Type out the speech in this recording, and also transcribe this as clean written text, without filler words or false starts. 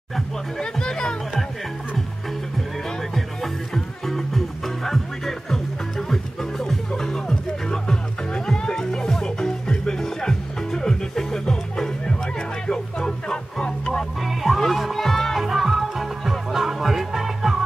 Faci filmare?